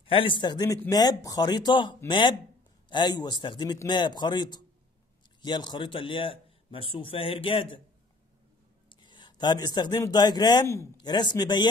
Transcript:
هل استخدمت map خريطة؟ Map، أيوه استخدمت map خريطة، اللي هي الخريطة اللي هي مرسوم فيها Hurghada. طيب استخدمت diagram رسم بياني.